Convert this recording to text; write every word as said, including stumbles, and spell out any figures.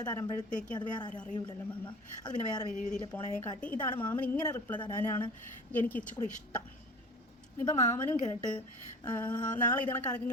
തരുമ്പോഴത്തേക്ക് അത് വേറെ ആരും അറിയൂലല്ലോ മാമ. അത് പിന്നെ വേറെ രീതിയിൽ പോണേക്കാട്ടി ഇതാണ് മാമൻ ഇങ്ങനെ റിപ്ലൈ തരാനാണ് എനിക്ക് ഇച്ചിരി കൂടി ഇഷ്ടം. ഇപ്പം മാമനും കേട്ട്, നാളെ ഇതണക്ക് ആർക്കെങ്കിലും.